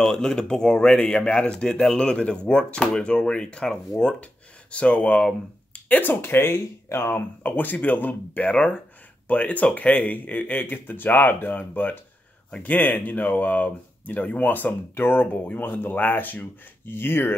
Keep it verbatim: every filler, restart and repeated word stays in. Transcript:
Look at the book already. I mean, I just did that little bit of work to it. It's already kind of warped. So um, it's okay. Um, I wish it'd be a little better, but it's okay. It, it gets the job done. But again, you know, um, you know, you want something durable. You want something to last you years.